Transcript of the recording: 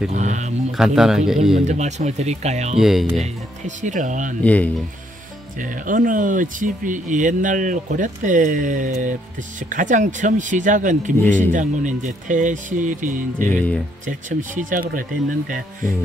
드리면 뭐 간단하게 그걸 먼저 말씀을 드릴까요? 예. 태실은 이제 어느 집이 옛날 고려 때부터 가장 처음 시작은 김유신 장군의 이제 태실이 이제 제일 처음 시작으로 됐는데.